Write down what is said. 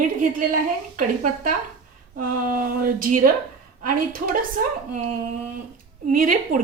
मीठ घेतलेलं आहे, कढीपत्ता, जिरं आणि थोडंसं मिरेपूड.